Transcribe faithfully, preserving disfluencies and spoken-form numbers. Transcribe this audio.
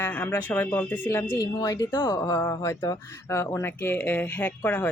আমরা সবাই বলতেছিলাম যে ইমো আইডি তো হয়তো ওনাকে হ্যাক করা হয়েছে।